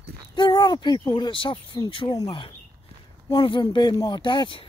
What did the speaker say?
There are other people that suffer from trauma, one of them being my dad.